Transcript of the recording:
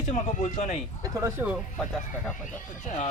શું મકો બોલતો નહીં. એ થોડો શું 50%, 50.